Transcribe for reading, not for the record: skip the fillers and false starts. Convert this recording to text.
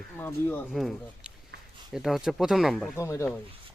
নাভিও আছে। এটা হচ্ছে প্রথম নাম্বার। প্রথম এটা ভাই।